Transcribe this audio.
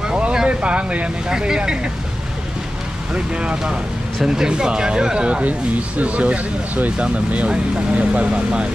我买别项的，没敢买啊。陈天宝昨天鱼市休息，所以当然没有鱼，没有办法卖。